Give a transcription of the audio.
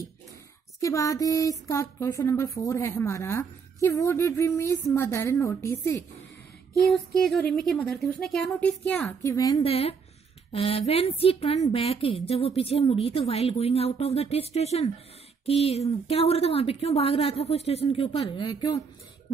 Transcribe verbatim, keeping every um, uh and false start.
इसके बाद इसका question number four है हमारा कि what did Rimi's mother notice, कि उसके जो रिमी की मदर थी उसने क्या नोटिस किया कि when the when she turn back, जब वो पीछे मुड़ी तो while going out of the station, कि क्या हो रहा था वहां पे, क्यों भाग रहा था वो स्टेशन के ऊपर, क्यों।